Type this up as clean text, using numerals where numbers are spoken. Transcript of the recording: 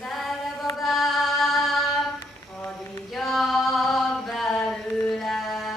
Erre babám, hadd igyak belőle.